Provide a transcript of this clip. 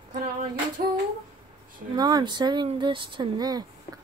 Put it on YouTube? No, I'm sending this to Nick.